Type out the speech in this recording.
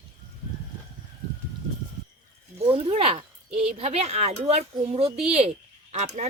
বন্ধুরা, এইভাবে আলু আর কুমড়ো দিয়ে আপনারা।